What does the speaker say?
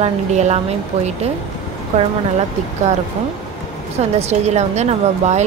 நெடி எல்லாமே போயிட்டு குழம்பு நல்லா திக்காக இருக்கும். ஸோ இந்த ஸ்டேஜில் வந்து நம்ம பாயில்